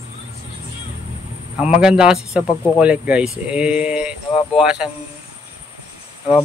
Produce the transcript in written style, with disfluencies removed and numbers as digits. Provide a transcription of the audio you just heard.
Ang maganda kasi sa pagkukolek guys, eh nababawasan.